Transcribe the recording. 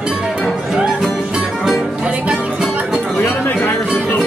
We gotta make Iris a little.